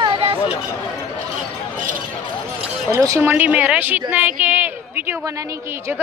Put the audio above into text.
बलोसी मंडी में रश इतना है कि वीडियो बनाने की जगह।